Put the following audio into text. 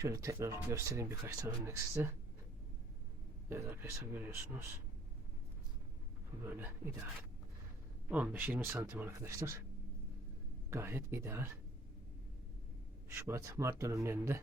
Şöyle tekrar göstereyim birkaç tane örnek size. Evet arkadaşlar, görüyorsunuz. Böyle ideal. 15-20 santim arkadaşlar. Gayet ideal. Şubat, Mart dönemlerinde.